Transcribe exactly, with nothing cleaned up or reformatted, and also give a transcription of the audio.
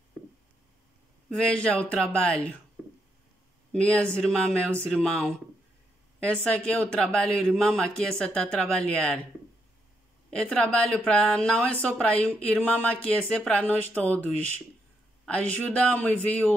Veja o trabalho. Minhas irmãs, meus irmãos. Esse aqui é o trabalho, irmã Makiese está a trabalhar. É trabalho para, não é só para irmã Makiese, é para nós todos. Ajudamos, viu?